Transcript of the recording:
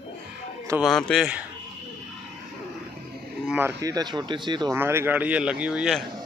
तो वहाँ पे मार्केट है छोटी सी, तो हमारी गाड़ी ये लगी हुई है।